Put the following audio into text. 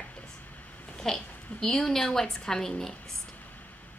Okay, you know what's coming next.